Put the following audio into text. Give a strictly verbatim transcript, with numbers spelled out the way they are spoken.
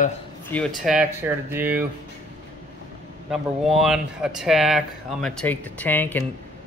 A few attacks here to do. Number one attack, I'm gonna take the tank and